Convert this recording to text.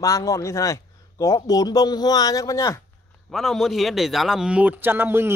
Ba ngọn như thế này, có 4 bông hoa nhá các bác nhá. Bác nào muốn thì em để giá là 150.000.